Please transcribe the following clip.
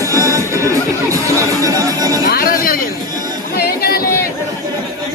మహారాజు గారికి.